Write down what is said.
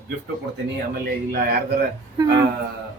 Gift ಕೊಡ್ತೀನಿ. ಆಮೇಲೆ ಇಲ್ಲ ಯಾರಿಗಾರ.